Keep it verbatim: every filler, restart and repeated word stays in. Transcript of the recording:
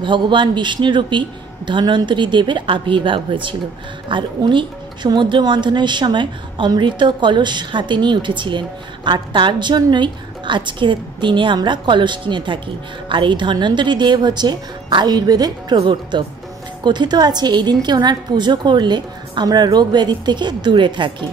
ভগবান বিষ্ণুরূপী ধন্বন্তরী দেবের আবির্ভাব হয়েছিল। আর উনি সমুদ্র মন্থনের সময় অমৃত কলস হাতে নিয়ে উঠেছিলেন, আর তার জন্যই আজকের দিনে আমরা কলস কিনে থাকি। আর এই ধন্বন্তরী দেব হচ্ছে আয়ুর্বেদের প্রবর্তক। কথিত আছে এই দিনকে ওনার পুজো করলে আমরা রোগ ব্যাধির থেকে দূরে থাকি।